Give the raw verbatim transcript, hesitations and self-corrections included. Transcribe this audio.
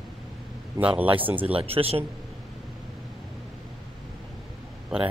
I'm not a licensed electrician, but I